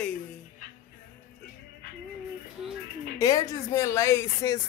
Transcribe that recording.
Andrew's been late since.